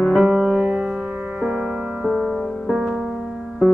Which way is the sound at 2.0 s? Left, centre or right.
Centre.